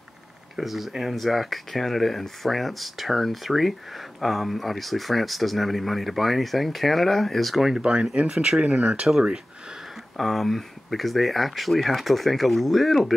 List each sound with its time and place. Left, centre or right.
0.6 s speech: centre
7.8 s speech: right
10.1 s speech: centre